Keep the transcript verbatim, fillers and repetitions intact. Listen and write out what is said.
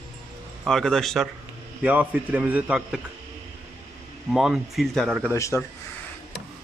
Arkadaşlar, yağ filtremizi taktık. Man filter arkadaşlar.